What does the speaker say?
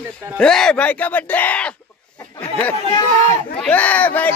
ए भाई का बर्थडे, ए भाई।